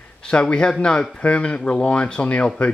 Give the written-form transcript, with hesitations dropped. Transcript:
So we have no permanent reliance on the LPG.